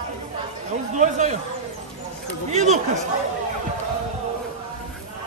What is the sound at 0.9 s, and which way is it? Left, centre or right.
Speech, right.